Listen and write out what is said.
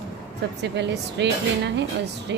सबसे पहले स्ट्रेट लेना है और स्ट्रेट।